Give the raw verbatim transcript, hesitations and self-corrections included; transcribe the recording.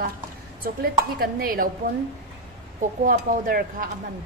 Chocolate hi kan nei lo pawn cocoa powder kha a hman.